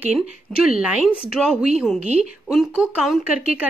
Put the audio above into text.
लेकिन जो lines draw हुई होंगी उनको काउंट करके।